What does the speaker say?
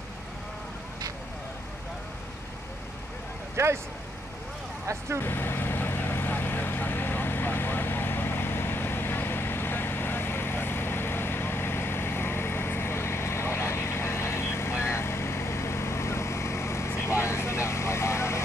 Jason, that's two.